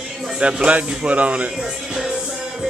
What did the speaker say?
That black you put on it.